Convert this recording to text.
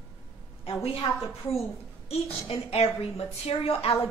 And we have to prove each and every material allegation.